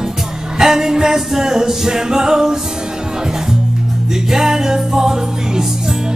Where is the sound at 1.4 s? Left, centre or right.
Centre.